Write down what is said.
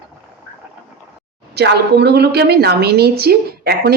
চাল কুমড়োগুলোকে আমি নামিয়ে নিয়েছি। এখন।